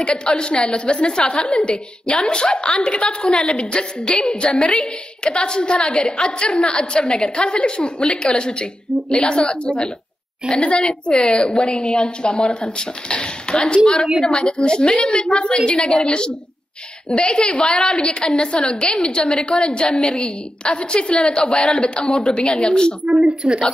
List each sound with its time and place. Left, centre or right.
0.0 s a woman's voice: left
4.7 s a woman's voice: left
6.0 s a woman's voice: left
8.9 s a sound: left
9.2 s a woman's voice: left
23.2 s a woman's voice: right